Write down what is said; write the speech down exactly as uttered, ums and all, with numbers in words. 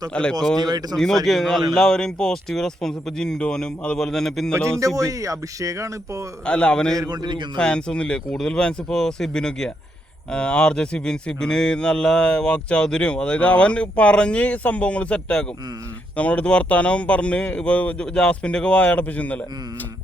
അല്ല, ഇപ്പൊ പോസിറ്റീവായിട്ട് നീ നോക്കിയ എല്ലാവരെയും പോസിറ്റീവ് റെസ്പോൺസ്. ഇപ്പൊ ജിന്റോനും അതുപോലെ തന്നെ ഇപ്പൊ ഇന്നലെ സിബിൻ- ജിന്റോ പോയി, അഭിഷേകാണ് ഇപ്പോ അല്ല, അവന് കേറിക്കൊണ്ടിരിക്കുന്നത്. ഫാൻസ് ഒന്നുമില്ലേ, കൂടുതൽ ഫാൻസ് ഇപ്പൊ സിബിനൊക്കെയാ. ആർ ജെ സിബിൻ, സിബിന് നല്ല വാക്ചാതുര്യം, അതായത് അവൻ പറഞ്ഞ് സംഭവങ്ങൾ സെറ്റാക്കും. ഉം, ഉം. നമ്മുടെ അടുത്ത് വർത്താനം പറഞ്ഞ് ഇപ്പൊ ജാസ്മിന്റെ ഒക്കെ വായടപ്പിച്ചു ഇന്നലെ. ഉം, ഉം.